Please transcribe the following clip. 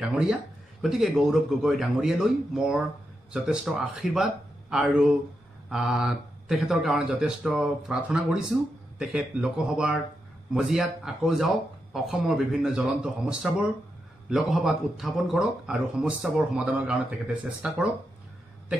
ডাঙৰীয়া। গতিকে গৌৰৱ গগৈ ডাঙৰীয়ালৈ মোৰ যথেষ্ট আশীৰ্বাদ আৰু তেখেতৰ কাৰণে যথেষ্ট প্ৰাৰ্থনা কৰিছোঁ। তেখেত লোকসভাৰ মজিয়াত আকৌ যাওক, অসমৰ বিভিন্ন জ্বলন্ত সমস্যাবোৰ লোকসভাত উত্থাপন কৰক আৰু সমস্যাবোৰ সমাধানৰ কাৰণে তেখেতে চেষ্টা কৰক।